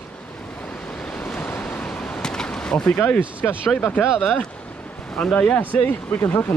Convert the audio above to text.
Off he goes. Let's go straight back out there. And yeah, see if we can hook